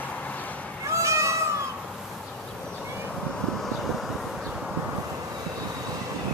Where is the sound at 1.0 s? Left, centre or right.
Right.